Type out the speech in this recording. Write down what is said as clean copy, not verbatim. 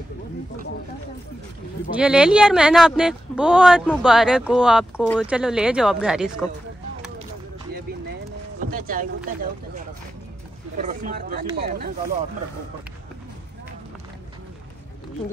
ये ले लिया अरमैन आपने, बहुत मुबारक हो आपको। चलो ले जाओ आप घर इसको। ये भी नए नए।